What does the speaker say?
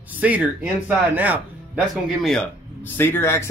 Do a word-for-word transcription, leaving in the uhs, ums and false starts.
Cedar inside and out. That's gonna give me a cedar accent.